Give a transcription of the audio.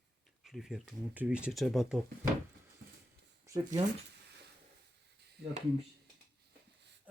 Szlifierką. Oczywiście trzeba to przypiąć jakimś.